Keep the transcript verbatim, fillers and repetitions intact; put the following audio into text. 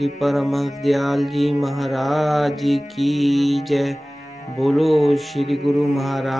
परमहंस दयाल जी महाराज की जय। बोलो श्री गुरु महाराज।